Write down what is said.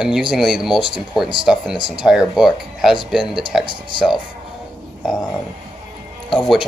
Amusingly, the most important stuff in this entire book has been the text itself, of which